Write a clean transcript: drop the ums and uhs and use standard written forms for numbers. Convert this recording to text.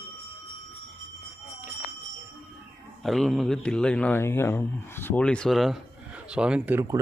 அருள்மிகு தில்லை நாயகர் சோழீஸ்வரர் சுவாமி திருக்குட.